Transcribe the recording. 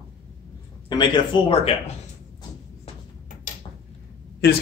And make it a full workout. Hit as